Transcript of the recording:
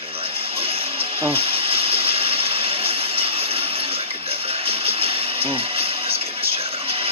New life. But I could never escape his shadow.